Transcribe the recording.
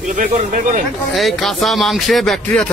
এই কাঁচা মাংসে ব্যাকটেরিয়া।